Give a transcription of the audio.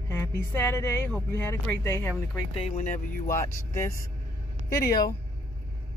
Happy Saturday. Hope you had a great day, having a great day whenever you watch this video.